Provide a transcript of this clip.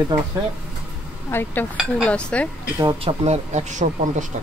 এটা আছে আরেকটা ফুল আছে, এটা হচ্ছে আপনার 150 টাকা।